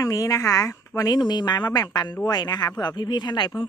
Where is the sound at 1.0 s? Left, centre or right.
Left.